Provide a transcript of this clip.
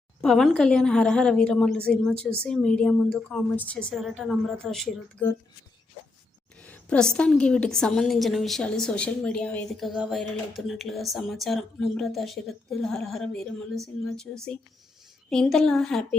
Pawan Kalyan Harihara Veeramallu cinema చూసి media ముందు comments చేశారట నమ్రత శిరోద్కర్. ప్రస్తుతానికి వీటికి సంబంధించిన విషయాలు సోషల్ మీడియా వేదికగా వైరల్ అవుతున్నట్లుగా సమాచారం. నమ్రత శిరోద్కర్ హరిహర వీరమల్లు సినిమా చూసి ఇంతలా హ్యాపీ.